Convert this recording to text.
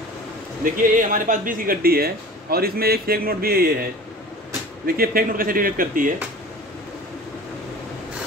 देखिए ये हमारे पास 20 की गड्डी है और इसमें एक फेक नोट भी ये है। देखिए फेक नोट कैसे डिटेक्ट करती है।